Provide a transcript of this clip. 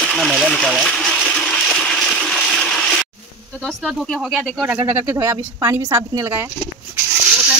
इतना मैला निकाला है। तो दोस्तों धोके हो गया, देखो रगड़ रगड़ के धोया, अभी पानी भी साफ दिखने लगा है।